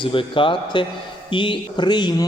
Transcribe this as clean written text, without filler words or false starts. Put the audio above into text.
Звикати і приймати.